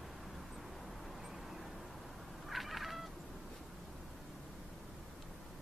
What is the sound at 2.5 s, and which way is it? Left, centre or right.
Cat, centre.